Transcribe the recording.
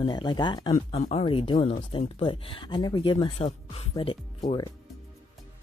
That. Like I'm already doing those things, but I never give myself credit for it.